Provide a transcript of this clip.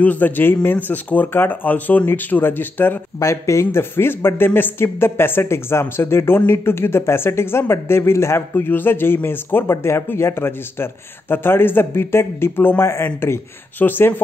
Use the JEE Mains scorecard also needs to register by paying the fees, but they may skip the PESSAT exam. So they don't need to give the PESSAT exam, but they will have to use the JEE Mains score, but they have to yet register. The third is the BTech diploma entry. So same.